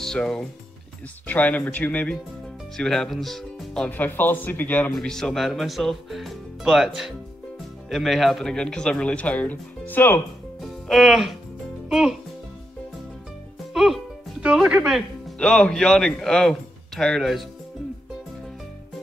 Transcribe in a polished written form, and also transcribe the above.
So try number 2 maybe. See what happens. If I fall asleep again, I'm gonna be so mad at myself. But it may happen again because I'm really tired. So, oh, don't look at me. Oh, yawning. Oh, tired eyes.